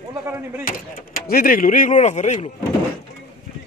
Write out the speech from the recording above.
والله راني مريح. زيد ريقلو ريقلو الأخضر ريقلو.